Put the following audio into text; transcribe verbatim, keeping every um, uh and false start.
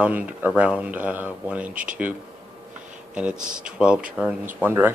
Around uh, one inch tube, and it's twelve turns one direction.